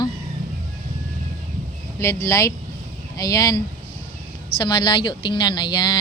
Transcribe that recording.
LED light. Ayan. Sa malayo tingnan, ayan.